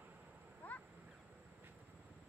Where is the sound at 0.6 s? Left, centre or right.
Left.